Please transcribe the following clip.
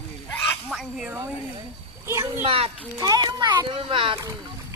Mạnh thì nó mới đi. Mạt. Thế nó mệt. Mạt.